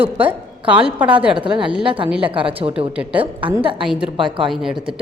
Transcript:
உப்பை கால்படாத இடத்துல நல்லா தண்ணியில் கரைச்சி விட்டுட்டு அந்த 5 ரூபாய் காயின் எடுத்துகிட்டு.